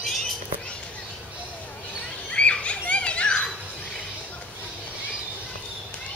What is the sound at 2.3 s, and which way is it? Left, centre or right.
Children playing, left.